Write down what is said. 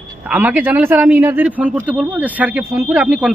আমাকে জানালে স্যার আমি ইনাদেরই ফোন করতে বলবো যে স্যারকে ফোন করে আপনি।